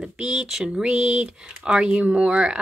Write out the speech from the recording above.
The beach and read? Are you more